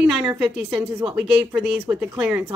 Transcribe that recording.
or 50 cents is what we gave for these with the clearance.